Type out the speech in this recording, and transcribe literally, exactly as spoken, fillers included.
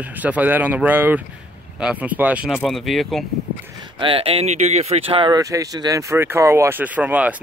stuff like that on the road uh, from splashing up on the vehicle. Uh, and you do get free tire rotations and free car washes from us.